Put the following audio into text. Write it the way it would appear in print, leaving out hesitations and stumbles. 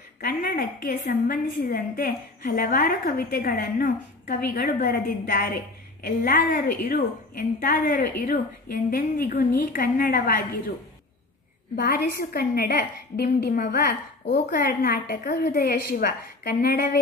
ಕನ್ನಡಕ್ಕೆ ಸಂಬಂಧಿಸಿದಂತೆ ಹಲವಾರು ಕವಿತೆಗಳನ್ನು ಕವಿಗಳು ಬರೆದಿದ್ದಾರೆ. ಎಲ್ಲಾದರೂ ಇರು, ಎಂತಾದರೂ ಇರು, ಎಂದೆಂದಿಗೂ ನೀ ಕನ್ನಡವಾಗಿರು. ಬಾರಿಸು ಕನ್ನಡ ಡಿಂಡಿಮವ, ಓ ಕರ್ನಾಟಕ ಹೃದಯ ಶಿವ, ಕನ್ನಡವೇ.